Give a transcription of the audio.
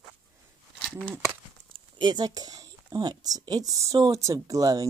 It's like, right, it's sort of glowing.